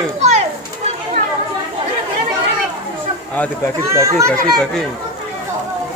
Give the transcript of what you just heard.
Ah, dibagi, bagi, bagi, bagi.